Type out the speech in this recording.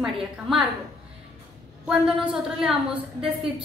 María Camargo. Cuando nosotros le damos descripción